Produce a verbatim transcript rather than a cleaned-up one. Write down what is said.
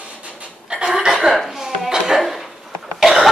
Hey.